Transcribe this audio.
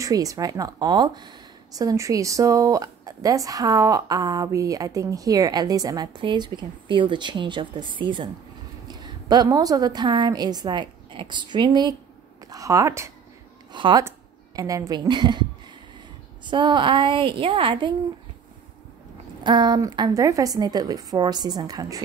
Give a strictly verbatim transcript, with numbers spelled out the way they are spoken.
Trees, right? Not all, certain trees. So that's how uh, we, I think here, at least at my place, we can feel the change of the season. But most of the time it's like extremely hot, hot, and then rain. So I, yeah, I think um, I'm very fascinated with four season country.